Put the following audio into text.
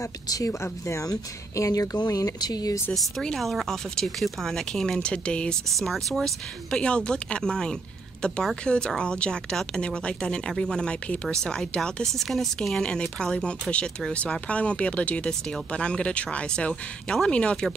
Up two of them, and you're going to use this $3 off of two coupon that came in today's SmartSource. But y'all, look at mine. The barcodes are all jacked up, and they were like that in every one of my papers, so I doubt this is going to scan, and they probably won't push it through, so I probably won't be able to do this deal, but I'm going to try. So y'all let me know if your